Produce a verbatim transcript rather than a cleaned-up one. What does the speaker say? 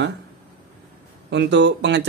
Untuk pengecekan.